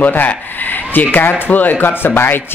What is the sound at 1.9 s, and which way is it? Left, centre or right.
Speech, left.